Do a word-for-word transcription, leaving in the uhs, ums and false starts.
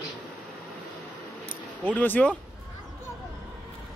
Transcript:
କୋଉଠି ବସିବ?